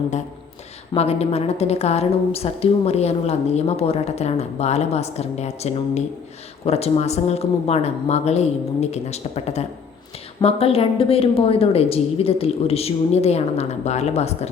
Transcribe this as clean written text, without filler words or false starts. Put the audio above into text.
മകന്റെ മരണത്തിന്റെ കാരണവും സത്യവും അറിയാനുള്ള നിയമ പോരാട്ടത്തിലാണ് ബാലഭാസ്കറിന്റെ അച്ഛൻ ഉണ്ണി. കുറച്ചു മാസങ്ങൾക്ക് മുമ്പാണ് മകളെയും ഉണ്ണിക്ക് നഷ്ടപ്പെട്ടത്. മക്കൾ രണ്ടുപേരും പോയതോടെ ജീവിതത്തിൽ ഒരു ശൂന്യതയാണെന്നാണ് ബാലഭാസ്കർ.